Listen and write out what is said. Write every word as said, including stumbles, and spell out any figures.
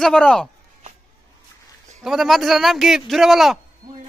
বড় তোমাদের মাদ্রাসার নাম কি জোরে বলো।